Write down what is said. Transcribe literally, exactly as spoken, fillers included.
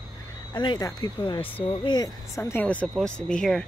I like that people are so, wait, something was supposed to be here.